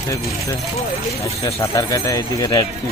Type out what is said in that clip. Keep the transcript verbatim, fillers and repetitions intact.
ঘুরছে, এসে সাঁতার কাটে। এদিকে রেড।